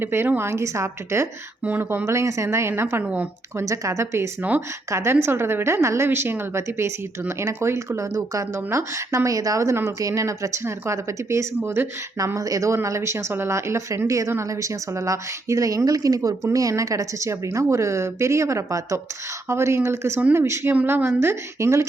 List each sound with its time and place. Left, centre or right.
0.0 s a woman's voice: right
1.6 s a woman's voice: right
12.2 s a woman's voice: right